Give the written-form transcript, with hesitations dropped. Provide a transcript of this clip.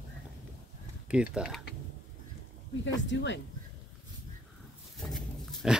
Kita. What are you guys doing?